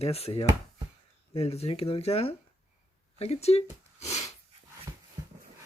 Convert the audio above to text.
됐어요. 내일도 재밌게 놀자. 알겠지?